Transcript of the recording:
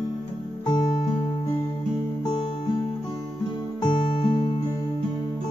(no speech)